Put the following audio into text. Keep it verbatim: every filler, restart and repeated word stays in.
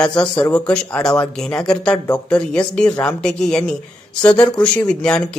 याचा सर्वकष आढावा घेण्याकरता doctor S D Ramteke यांनी सदर कृषी विज्ञान.